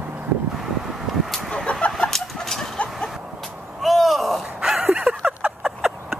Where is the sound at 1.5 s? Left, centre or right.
Centre.